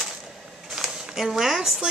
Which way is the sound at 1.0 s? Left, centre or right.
Centre.